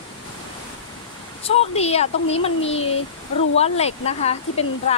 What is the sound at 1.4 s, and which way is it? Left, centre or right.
Speech, centre.